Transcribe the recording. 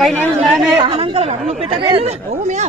නෑ මේ තහනම් කළා වටනු පෙට වෙන්නේ. ඔව් මෙයා.